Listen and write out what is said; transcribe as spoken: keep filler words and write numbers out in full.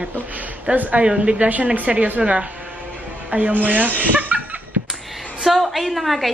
Ito. Tapos, ayun, bigla siya nagseryoso na. Ayaw mo na. So, ayun na nga guys.